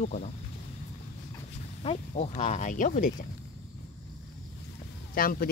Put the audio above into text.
どうかな。はい、おはよう、グレちゃん。ジャンプ。